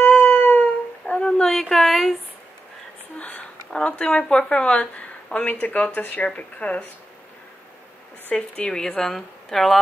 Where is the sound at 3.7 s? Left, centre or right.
Left.